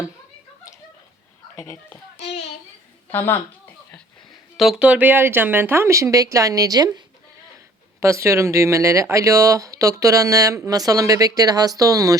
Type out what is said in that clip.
Evet. Evet. Tamam. Tekrar. Doktor beyi arayacağım ben, tamam mı? Şimdi bekle anneciğim. Basıyorum düğmelere. Alo doktor hanım. Masalın bebekleri hasta olmuş.